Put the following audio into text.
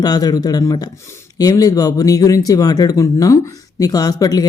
రాజు అడుగుతాడనమాట. ఏం లేదు బాబు, నీ గురించి మాట్లాడుకుంటున్నాం, నీకు హాస్పిటల్కి.